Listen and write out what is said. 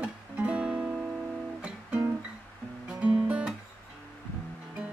(no speech)